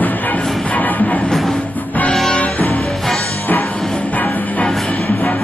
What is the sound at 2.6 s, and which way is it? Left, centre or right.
Music, left.